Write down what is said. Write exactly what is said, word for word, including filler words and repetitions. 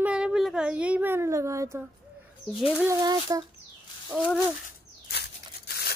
मैंने भी लगाया, यही मैंने लगाया था, ये भी लगाया था और।